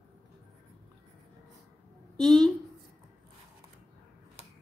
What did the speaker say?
E.